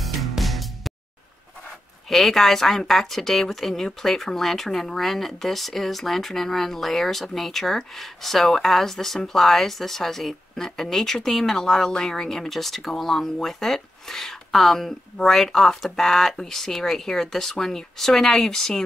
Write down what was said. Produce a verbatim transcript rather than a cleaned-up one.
Hey guys, I am back today with a new plate from Lantern and Wren. This is Lantern and Wren Layers of Nature. So as this implies, this has a, a nature theme and a lot of layering images to go along with it. Um, right off the bat, we see right here this one. So by now you've seen